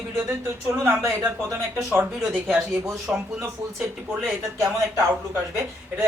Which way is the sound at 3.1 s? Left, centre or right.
Centre.